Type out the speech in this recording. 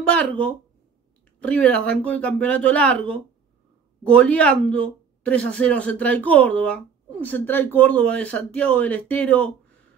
Embargo, River arrancó el campeonato largo, goleando 3-0 a Central Córdoba. Un Central Córdoba de Santiago del Estero.